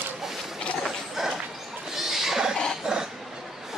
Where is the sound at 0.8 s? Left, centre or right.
Centre.